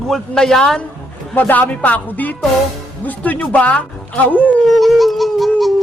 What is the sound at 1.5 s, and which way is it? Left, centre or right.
Speech, left.